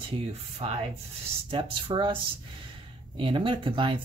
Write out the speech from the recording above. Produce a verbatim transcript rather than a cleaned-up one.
To five steps for us. And I'm gonna combine